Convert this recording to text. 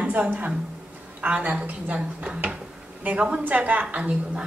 안전함. 아, 나도 괜찮구나. 내가 혼자가 아니구나.